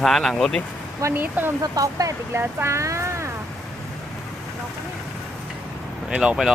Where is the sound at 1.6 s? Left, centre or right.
Right.